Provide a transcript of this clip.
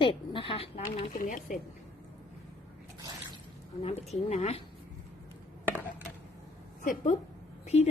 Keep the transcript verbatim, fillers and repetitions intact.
เสร็จนะคะ ล้างน้ำตรงนี้เสร็จ เอาน้ำไปทิ้งนะ เสร็จปุ๊บพี่